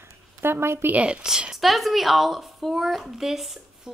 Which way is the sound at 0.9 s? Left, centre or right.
Right.